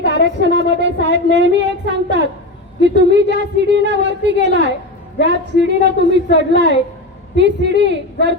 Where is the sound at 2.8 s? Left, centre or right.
Right.